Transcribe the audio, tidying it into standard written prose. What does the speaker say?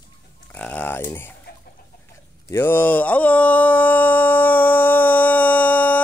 Ah, ini. Yo, Allah.